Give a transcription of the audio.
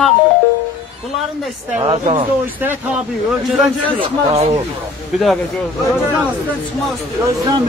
Bunların da istəyi odur, biz də o istəyə tabiyik. Ölkədən çıxmaq istəyirik. Bir dəqiqə gözlə. Ölkədən çıxmaq istəyirik. Gözləmir.